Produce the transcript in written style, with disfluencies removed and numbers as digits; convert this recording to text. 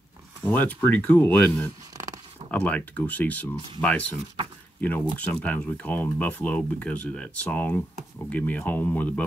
Well, that's pretty cool, isn't it? I'd like to go see some bison. You know, sometimes we call them buffalo because of that song, "Oh, Give Me a Home Where the